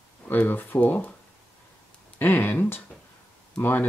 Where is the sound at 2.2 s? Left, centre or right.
Left.